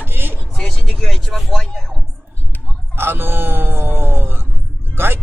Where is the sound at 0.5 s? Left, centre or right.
Centre.